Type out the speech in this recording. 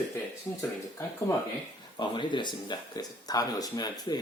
때 신경치료 이제 깔끔하게 마무리 해드렸습니다. 그래서 다음에 오시면.